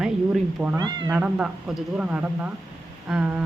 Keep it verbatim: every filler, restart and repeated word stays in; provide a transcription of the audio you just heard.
Urine போனான், நடந்தான், கொஞ்சம் தூரம் நடந்தான்.